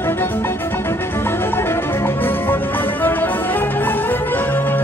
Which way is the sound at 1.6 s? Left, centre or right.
Left.